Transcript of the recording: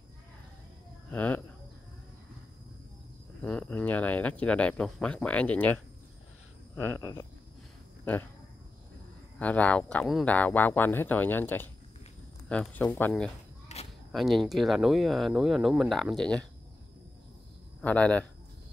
Đó. Nhà này rất là đẹp luôn, mát mẻ anh chị nha. Đó. Nè. Rào cổng rào bao quanh hết rồi nha anh chị. Xung quanh kìa. Nhìn kia là núi Minh Đạm anh chị nha. Ở đây nè.